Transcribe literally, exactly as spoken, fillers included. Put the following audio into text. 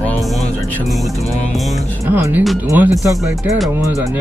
Wrong ones or chilling with the wrong ones? No, nigga, the ones that talk like that are ones I never.